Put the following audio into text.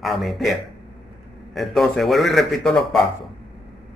A meter. Entonces, vuelvo y repito los pasos.